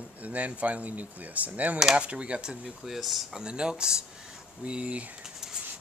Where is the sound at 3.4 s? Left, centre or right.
Centre.